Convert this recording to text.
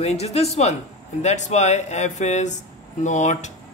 Range is this one, and that's why f is not